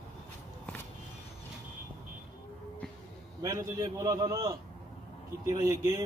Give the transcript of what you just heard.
मैंने तुझे बोला था ना कि तेरा ये गेम।